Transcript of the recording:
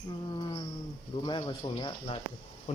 รู้ไหมว่าช่วงเนี้ยน่าจะ